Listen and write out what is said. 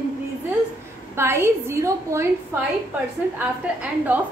Increases by 0.5% after end of